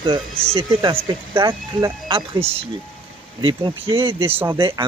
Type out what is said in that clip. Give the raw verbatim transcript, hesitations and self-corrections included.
C'était un spectacle apprécié. Les pompiers descendaient un